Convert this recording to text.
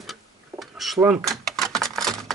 Шланг.